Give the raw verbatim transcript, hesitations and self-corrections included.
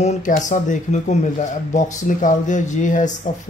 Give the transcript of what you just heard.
कैसा देखने को मिल रहा है। अब बॉक्स निकाल दिया, ये है इसका।